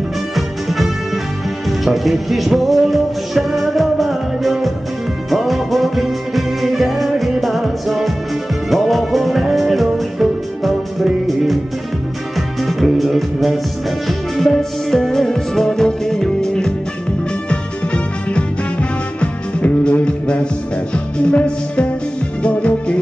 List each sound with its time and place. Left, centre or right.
0.7 s music: centre
12.4 s music: centre; by 22.9 s left